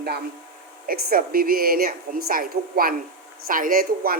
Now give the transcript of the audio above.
ดำ Excerpt BBA เนี่ยผมใส่ทุกวันใส่ได้ทุกวัน